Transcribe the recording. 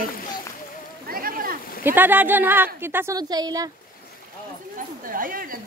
Kita da dyan ha. Kita sunod sa ila.